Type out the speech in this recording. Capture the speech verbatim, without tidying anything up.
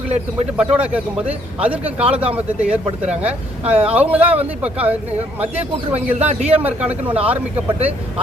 எடுத்து போயிட்டு பட்டோடா கேட்கும்போது அதற்கும் காலதாமதத்தை ஏற்படுத்துகிறாங்க. அவங்க தான் வந்து இப்போ மத்திய கூட்டுறவு வங்கியில் தான் டிஎம்ஆர் கணக்குன்னு ஒன்று ஆரம்பிக்கப்பட்டு.